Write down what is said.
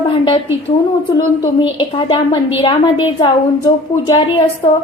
भांडं तिथून उचलून तुम्ही एखाद्या मंदिरामध्ये जाऊन जो पुजारी असतो.